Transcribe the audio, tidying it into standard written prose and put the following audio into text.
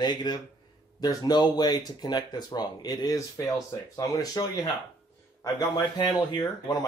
Negative. There's no way to connect this wrong. It is fail-safe. So I'm going to show you how. I've got my panel here, one of my